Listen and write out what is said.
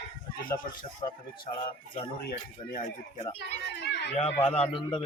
जिल्हा परिषद प्राथमिक शाळा जानोरी या ठिकाणी आयोजित केला. या बाल आनंद.